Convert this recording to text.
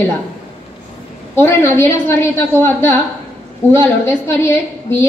Horren adierazgarrietako bat da, udal ordezkariek.